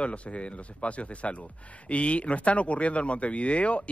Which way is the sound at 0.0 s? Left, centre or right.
Left.